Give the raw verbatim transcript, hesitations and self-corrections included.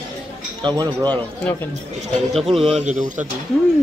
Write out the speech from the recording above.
Está bueno, pruébalo. No, que no. Pescadito crudo, el que te gusta a ti. Mm.